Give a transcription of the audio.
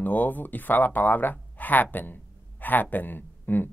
Novo e fala a palavra happen. Happen.